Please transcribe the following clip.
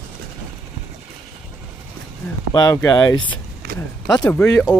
Wow, guys, that's a really old.